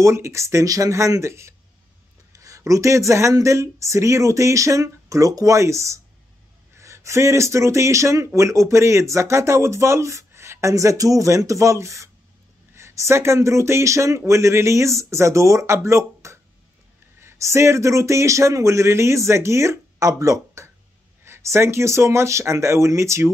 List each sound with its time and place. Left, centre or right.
0.0 s speech: right